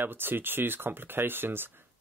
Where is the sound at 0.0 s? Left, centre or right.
Right.